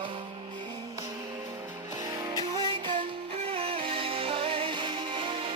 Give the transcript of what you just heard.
นี้ ด้วยกันเรื่อยไป